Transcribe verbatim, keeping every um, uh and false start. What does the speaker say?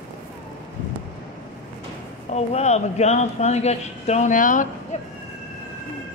Oh wow, McDonald's finally got thrown out? Yep.